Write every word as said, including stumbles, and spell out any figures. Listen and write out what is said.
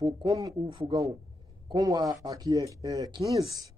Como o fogão, como a, aqui é, é quinze,